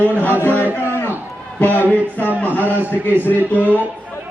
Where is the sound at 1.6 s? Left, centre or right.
Left.